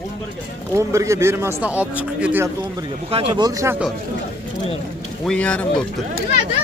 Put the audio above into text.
11 ga bermasdan olib chiqib ketyapti 11 ga. Bu qancha bo'ldi, Shahdod? 10,5 bo'pti.